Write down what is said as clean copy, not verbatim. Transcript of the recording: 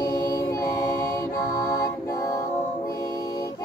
We may not know, we.